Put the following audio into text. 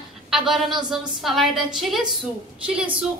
Agora nós vamos falar da Chilesul. Chilesul